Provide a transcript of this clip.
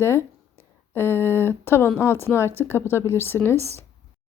Tavanın altını artık kapatabilirsiniz.